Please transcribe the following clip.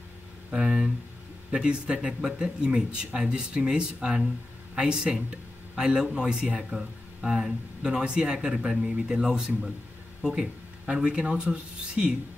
And that is that but the image. I just image and I sent I love Noisy Hacker, and the Noisy Hacker replied me with a love symbol. Okay, and we can also see.